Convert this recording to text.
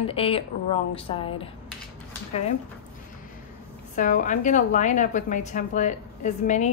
A wrong side. Okay. So I'm gonna line up with my template as many